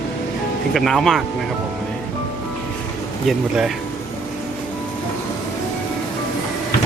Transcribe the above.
ถึงกับหนาวมากนะครับผมวันนี้ เย็นหมดเลย